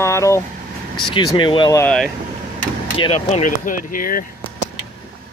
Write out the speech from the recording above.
Model. Excuse me while I get up under the hood here.